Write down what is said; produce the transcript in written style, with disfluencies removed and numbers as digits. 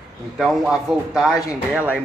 Então a voltagem dela é